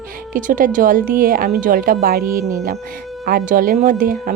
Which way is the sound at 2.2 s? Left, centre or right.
Centre.